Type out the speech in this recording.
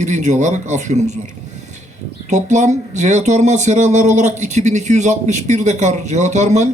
Birinci olarak Afyon'umuz var. Toplam jeotermal seralar olarak 2261 dekar jeotermal.